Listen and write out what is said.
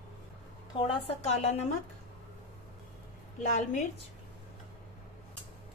थोड़ा सा काला नमक, लाल मिर्च।